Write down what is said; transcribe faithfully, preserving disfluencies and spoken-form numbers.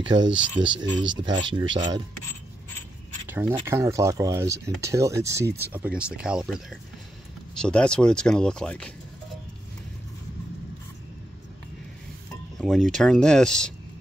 Because this is the passenger side, turn that counterclockwise until it seats up against the caliper there. So that's what it's gonna look like. And when you turn this,